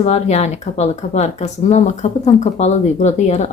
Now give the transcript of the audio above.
Var. Yani kapalı kapı arkasında ama kapı tam kapalı değil. Burada yarı.